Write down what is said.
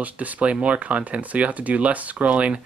Display more content, so you have to do less scrolling.